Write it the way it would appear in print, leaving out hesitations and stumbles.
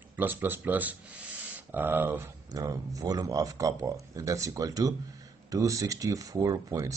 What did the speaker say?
plus plus plus volume of copper, and that's equal to 264.